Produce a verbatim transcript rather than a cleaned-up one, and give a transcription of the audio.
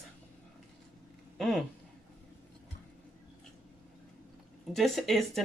Mm. This is the